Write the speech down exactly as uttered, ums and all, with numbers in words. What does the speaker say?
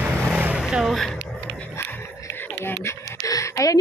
So, ayan. Ayan.